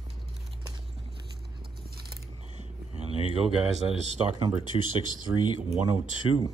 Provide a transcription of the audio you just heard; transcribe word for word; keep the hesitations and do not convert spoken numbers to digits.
And there you go, guys. That is stock number two six three one oh two.